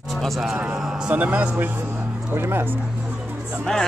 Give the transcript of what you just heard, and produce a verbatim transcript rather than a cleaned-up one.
Sunday mask? Where's, where's your mask? The mask.